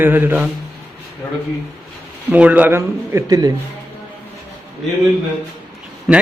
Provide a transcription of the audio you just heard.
ചേട്ടാ? മുകൾ ഭാഗം എത്തില്ലേ? ഞാൻ.